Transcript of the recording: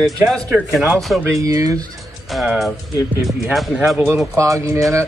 The adjuster can also be used if you happen to have a little clogging in it.